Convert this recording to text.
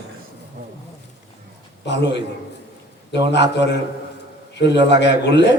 ভালো হয়ে যাবে। যেমন আতরের শরীর লাগায় ঘুরলে।